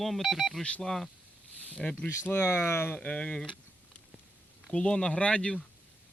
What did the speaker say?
Кілометр пройшла колона градів.